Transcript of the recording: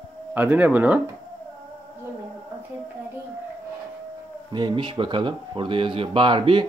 Adı ne bunun? Bilmiyorum. Adı Neymiş bakalım. Orada yazıyor. Barbie.